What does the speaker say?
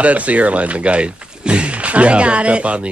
That's the airline, the guy. I got it. Up on the